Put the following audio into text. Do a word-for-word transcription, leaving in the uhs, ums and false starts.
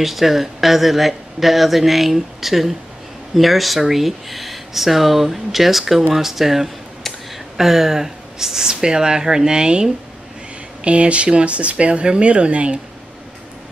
The other the other name to nursery. So Jessica wants to uh, spell out her name, and she wants to spell her middle name.